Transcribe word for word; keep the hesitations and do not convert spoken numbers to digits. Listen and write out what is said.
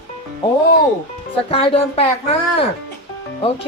โอ้สกายเดินแปลกมาก โอเค